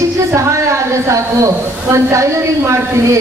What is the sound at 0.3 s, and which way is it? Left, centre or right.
Speech, right.